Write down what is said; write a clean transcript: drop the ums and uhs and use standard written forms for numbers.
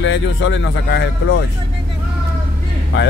Le de un solo y no sacas el clutch. Vaya.